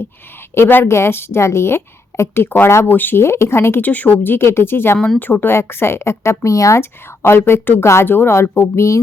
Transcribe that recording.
এবার গ্যাস জ্বালিয়ে একটি কড়া বসিয়ে এখানে কিছু সবজি কেটেছি, যেমন ছোট একটা পেঁয়াজ, অল্প একটু গাজর, অল্প বিনস।